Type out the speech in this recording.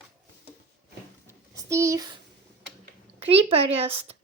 Steve. Creeper jest.